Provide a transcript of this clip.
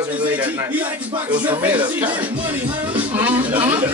Wasn't really that nice. It was Premier that was carrying.